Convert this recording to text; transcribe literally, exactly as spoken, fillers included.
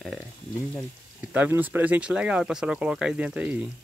É, linda. E tá vindo uns presentes legais pra senhora colocar aí dentro aí.